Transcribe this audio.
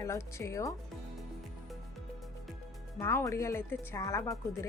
ఎలా వచ్చాయో. మా వడియాలు అయితే చాలా బాగా కుదిరాయి.